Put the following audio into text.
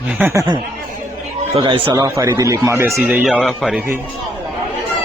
તો ગાઈસ, ચલો ફરીથી લિફ્ટમાં બેસી જઈએ હવે ફરીથી.